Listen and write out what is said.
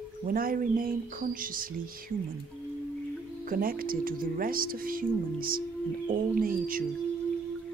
When I remain consciously human, connected to the rest of humans and all nature.